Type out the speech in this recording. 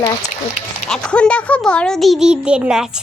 নাচ করতে। এখন দেখো বড় দিদিদের নাচ।